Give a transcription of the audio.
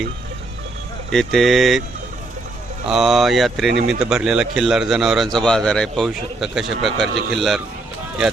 येथे यात्रेनिमित्त भरलेला खिल्लार जनावरांचा बाजार आहे. पाहू शकता कशा प्रकारचे खिल्लार.